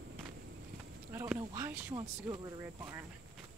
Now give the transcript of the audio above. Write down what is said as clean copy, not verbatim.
I don't know why she wants to go over to Red Barn.